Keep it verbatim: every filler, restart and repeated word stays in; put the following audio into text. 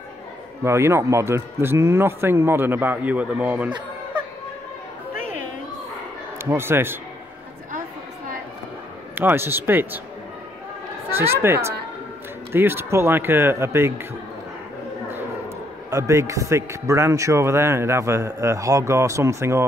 Well, you're not modern. There's nothing modern about you at the moment. This? What's this? I thought it was like... Oh, it's a spit. It's a spit. They used to put like a, a big, a big thick branch over there, and it'd have a, a hog or something over.